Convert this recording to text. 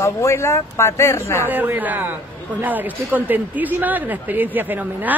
Abuela paterna. Abuela. Pues nada, que estoy contentísima, que es una experiencia fenomenal.